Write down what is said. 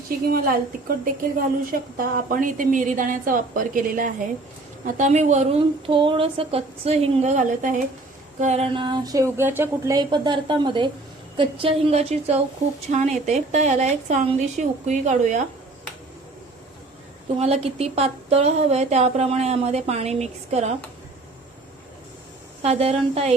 किंवा लाल तिखट देखील घालू शकता. आपण इथे मिरीदाण्याचा वापर केलेला आहे. आता मी वरून थोडंसं कच्चं हिंग घालत आहे, कारण शेवग्याच्या कुठल्याही पदार्थामध्ये कच्च्या हिंगाची चव खूप छान येते. तर याला एक चांगलीशी उकळी काढूया. तुम्हाला किती पातळ हवं आहे त्याप्रमाणे यामध्ये पाणी मिक्स करा. साधारणतः.